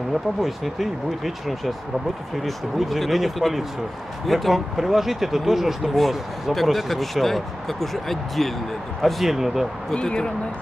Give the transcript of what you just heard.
У меня побои сняты, и будет вечером сейчас работать юристы, будет заявление в полицию. Мы к вам приложить это тоже, чтобы у вас в запросе Тогда как звучало. Считай, как уже отдельное. Допустим. Отдельно, да. Вот это.